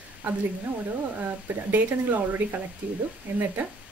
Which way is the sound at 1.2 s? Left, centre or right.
Right.